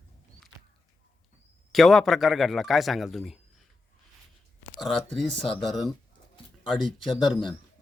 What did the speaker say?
केव्हा प्रकार घडला, काय सांगाल तुम्ही? रात्री साधारण 2:30च्या दरम्यान.